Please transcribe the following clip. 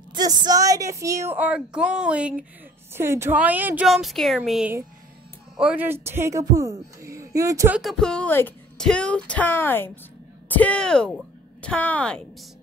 Decide if you are going to try and jump scare me or just take a poo. You took a poo like 2 times. 2 times.